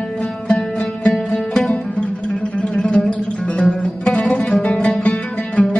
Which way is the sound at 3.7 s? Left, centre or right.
Centre.